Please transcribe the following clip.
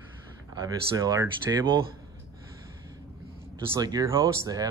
Obviously a large table. Just like your house, they have